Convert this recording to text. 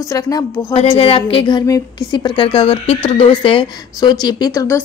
रखना बहुत। और अगर आपके घर में किसी प्रकार का अगर पितृदोष है, सोचिए पितृदोष।